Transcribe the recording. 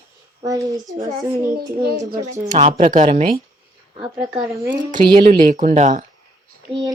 వారి విశ్వాసం నీతిగా ఎంచబడుచున్నది. ఆ ప్రకారమే ఆ ప్రకారమే క్రియలు లేకుండా. క్రియలు.